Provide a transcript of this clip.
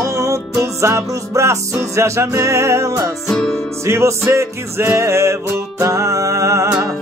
Pontos, abro os braços e as janelas, se você quiser voltar.